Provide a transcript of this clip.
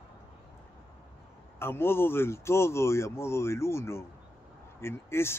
A modo del todo y a modo del uno, en S.